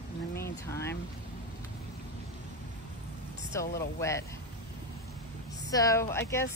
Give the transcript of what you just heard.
In the meantime, it's still a little wet. So I guess